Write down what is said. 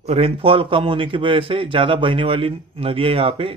Rainfall कम होने की वजह से ज्यादा बहने वाली नदियां यहाँ पे।